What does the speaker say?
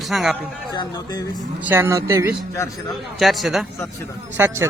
सांगा आपलं. 9623. 9623. 410. 410. 710. 700.